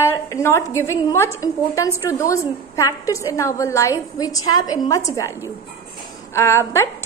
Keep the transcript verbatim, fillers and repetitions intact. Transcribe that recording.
Not giving much importance to those factors in our life which have a much value. Uh, but.